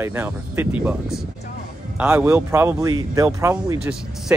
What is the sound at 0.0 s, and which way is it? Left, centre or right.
Speech, centre.